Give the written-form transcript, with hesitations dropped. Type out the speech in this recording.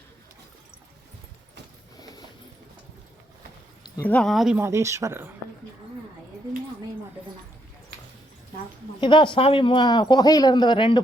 இதுதான் ஆதி மாதேஸ்வரர். எதுவுமே அமைய மாட்டேதுண்ணா. இதான் சாமி குகையில் இருந்தவர் ரெண்டு.